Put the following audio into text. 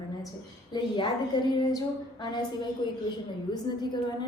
છે. એટલે યાદ કરી લેજો, આના સિવાય કોઈ ઇક્વેશનનો યુઝ નથી કરવાના.